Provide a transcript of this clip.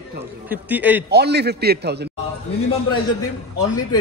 58। Only 58,000। Minimum প্ৰাইজত দিম, only.